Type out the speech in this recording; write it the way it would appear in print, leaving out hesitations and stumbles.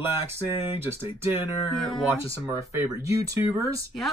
Relaxing, just ate dinner, watching some of our favorite YouTubers.